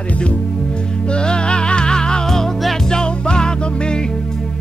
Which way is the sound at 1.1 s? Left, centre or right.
Left.